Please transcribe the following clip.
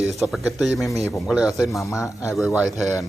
สปาเกตตี้ไม่มีผมก็เลยเอาเส้นมาม่าไอไวๆแทน